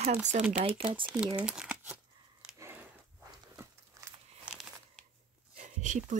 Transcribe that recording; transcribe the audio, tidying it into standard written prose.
I have some die cuts here. She put